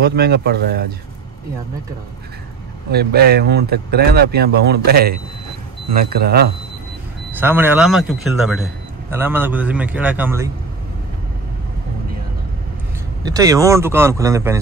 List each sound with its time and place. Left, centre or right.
0.0 s speech: right
2.9 s speech: right
7.3 s a man's voice: centre
13.2 s a man's voice: centre